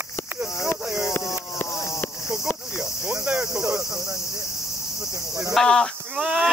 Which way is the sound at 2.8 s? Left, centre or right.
Centre.